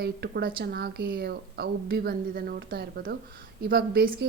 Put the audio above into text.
ಹಿಟ್ಟು ಕೂಡ ಚೆನ್ನಾಗಿ ಉಬ್ಬಿ ಬಂದಿದೆ, ನೋಡ್ತಾ ಇರ್ಬೋದು. ಇವಾಗ ಬೇಸಿಗೆ.